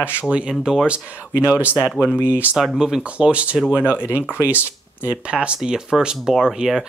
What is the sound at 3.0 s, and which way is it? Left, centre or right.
Speech, right.